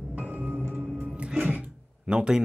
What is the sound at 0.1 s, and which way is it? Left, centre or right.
Music, right.